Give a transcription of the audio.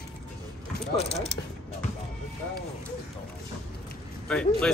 What the heck? Wait, play.